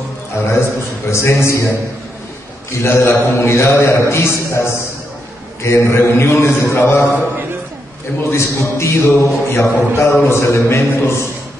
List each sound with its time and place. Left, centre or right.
1.1 s mantra: left
2.8 s mantra: left
8.3 s mantra: left